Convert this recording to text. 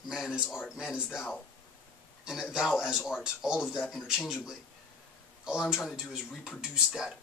Man as art, man as thou, and thou as art, all of that interchangeably. All I'm trying to do is reproduce that.